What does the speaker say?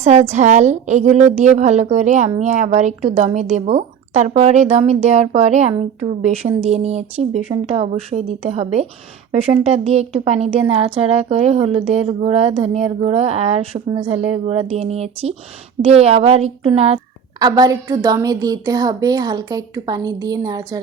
ঝাল এগুলো দিয়ে ভালো করে আমি আবার একটু দমে দেব। তারপরে দমে দেওয়ার পরে আমি একটু বেসন দিয়ে নিয়েছি। বেসনটা অবশ্যই দিতে হবে। বেসনটা দিয়ে একটু পানি দিয়ে নাড়াচাড়া করে হলুদের গুঁড়া, ধনিয়ার গুঁড়া আর শুকনো ঝালের গুঁড়া দিয়ে নিয়েছি। দিয়ে আবার একটু দমে দিতে হবে, হালকা একটু পানি দিয়ে নাড়াচাড়া।